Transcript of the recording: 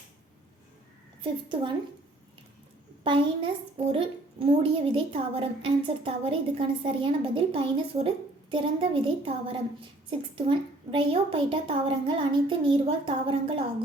Fifth one, Pinus ஒரு மூடிய விதை தாவரம். ஆன்சர் தவறு. இதுக்கான சரியான பதில் பைனஸ் ஒரு திறந்த விதை தாவரம். சிக்ஸ்த் ஒன், பிரையோபைட்டா தாவரங்கள் அனைத்து நீர்வாழ் தாவரங்கள் ஆகும்.